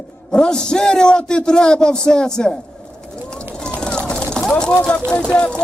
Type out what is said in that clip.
Розширювати треба все це. Свобода прийде.